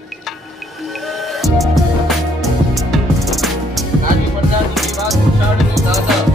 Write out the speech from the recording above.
काली प्रजाति के बाद।